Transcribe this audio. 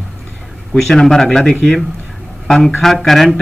Question number अगला देखिए, पंखा करंट।